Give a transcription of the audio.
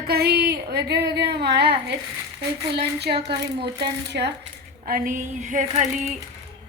काही वेगळ्या वेगळ्या माळा आहेत, काही फुलांच्या, काही मोत्यांच्या आणि हे खाली.